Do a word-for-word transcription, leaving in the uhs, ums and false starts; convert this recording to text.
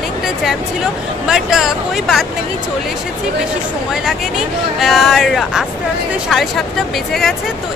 অনেকটা জ্যাম ছিল, বাট कोई बात नहीं, চলে এসেছি, বেশি সময় লাগেনি। আর আস্তে আস্তে সাড়ে সাতটা বেজে গেছে। তো।